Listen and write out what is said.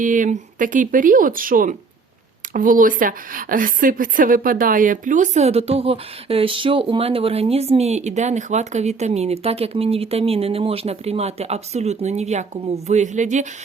І такий період, що волосся сипеться, випадає. Плюс до того, що у мене в організмі йде нехватка вітамінів. Так як мені вітаміни не можна приймати абсолютно ні в якому вигляді.